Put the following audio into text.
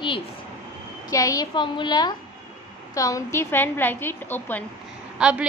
If. क्या ये formula? COUNTIF and bracket open. अब।